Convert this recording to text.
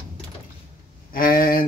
And